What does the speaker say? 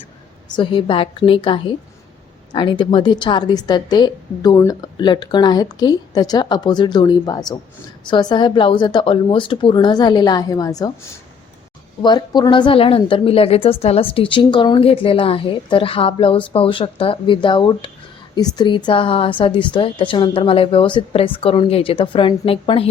So हे back neck आहे आणि ते मध्ये चार दिसतात, ते दोन लटकन आहेत की त्याच्या अपोजिट दोन्ही बाजू. सो असं हे ब्लाऊज आता ऑलमोस्ट पूर्ण झालेलं आहे माझं. वर्क पूर्ण झाल्यानंतर मी लगेचच त्याला स्टिचिंग करून घेतलेलं आहे. तर हा ब्लाऊज पाहू शकता, विदाऊट इस्त्रीचा हा असा दिसतोय. त्याच्यानंतर मला व्यवस्थित प्रेस करून घ्यायचे. तर फ्रंट नेक पण हे.